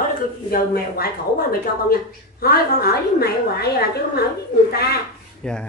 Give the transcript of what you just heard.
Giờ mẹ ngoại khổ quá mẹ cho con nha. Thôi con ở với mẹ ngoại à chứ không ở với người ta. Dạ.